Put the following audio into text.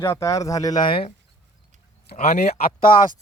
तयार झालेला आहे आणि आत्ता.